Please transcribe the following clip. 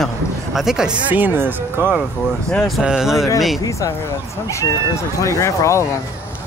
I think I've seen this car before. Yeah, it's like 20 grand a piece I heard of some shit. It was like 20 grand for all of them.